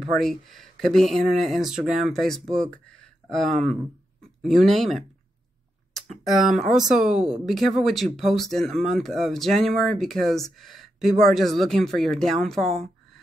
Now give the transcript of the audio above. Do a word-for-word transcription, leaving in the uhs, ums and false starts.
Party. Could be internet, Instagram, Facebook, um, you name it. Um, also, be careful what you post in the month of January because people are just looking for your downfall.